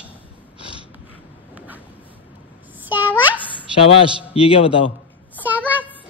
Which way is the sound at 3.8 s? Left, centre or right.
Centre.